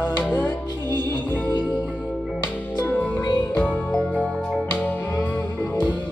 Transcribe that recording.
The key to me.